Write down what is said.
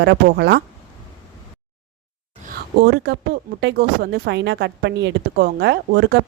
போகலாம். ஒரு கப்பு முட்டைகோஸ் வந்து ஃபைனாக கட் பண்ணி எடுத்துக்கோங்க. ஒரு கப்.